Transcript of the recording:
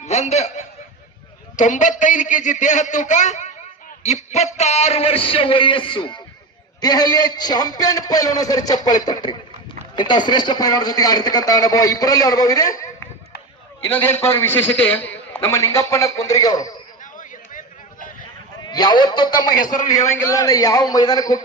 ಒಂದು 95 ಕೆಜಿ ದೇಹ ತೂಕ, 26 ವರ್ಷ ವಯಸ್ಸು, ದೆಹಲಿಯ ಚಾಂಪಿಯನ್ ಪೈಲ್ವಾನ. ಸರಿ, ಚಪ್ಪಾಳೆ ತಟ್ರಿ. ಇಂತಹ ಶ್ರೇಷ್ಠ ಪೈಲ್ವಾನ ಜೊತೆಗೆ ಆಡಿರ್ತಕ್ಕಂಥ ಅನುಭವ ಇಬ್ಬರಲ್ಲಿ ಅನುಭವ ಇದೆ. ಇನ್ನೊಂದು ಏನಪ್ಪಾ ಅಂದ್ರೆ ವಿಶೇಷತೆ, ನಮ್ಮ ನಿಂಗಪ್ಪನ ಕುಂದ್ರಿಗೆ ಅವರು ಯಾವತ್ತೂ ತಮ್ಮ ಹೆಸರನ್ನು ಹೇಳಂಗಿಲ್ಲ. ಯಾವ ಮೈದಾನಕ್ಕೆ.